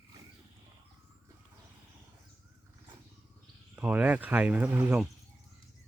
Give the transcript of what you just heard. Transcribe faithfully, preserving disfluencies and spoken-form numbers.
พอแลกไข่ไหมครับท่านผู้ชม